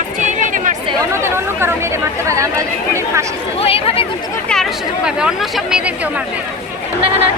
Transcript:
এই মেয়েরে মারছে, অন্যদিন অন্য কারো মেয়েরে মারতে পারে। আমরা খুনির ফাঁসি চাই। ও এভাবে করতে করতে আরো সুযোগ পাবে, অন্য সব মেয়েদেরকেও মারবে। আমরা এখন আর।